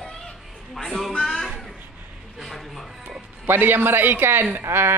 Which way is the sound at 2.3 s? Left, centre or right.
Centre.